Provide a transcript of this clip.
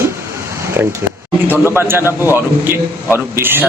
Thank you. আমি ধন্যবাদ জানাবো অরূপকে, অরূপ বিশ্বাস।